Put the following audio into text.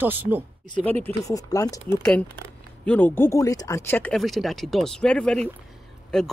Us know. It's a very beautiful plant. You can, Google it and check everything that it does. Very, very.